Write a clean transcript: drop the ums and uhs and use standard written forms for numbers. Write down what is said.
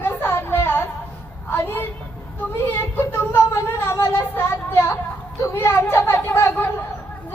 सारलंय आज. आणि तुम्ही एक कुटुंब म्हणून आम्हाला साथ द्या. तुम्ही आमच्या पाठीमागून.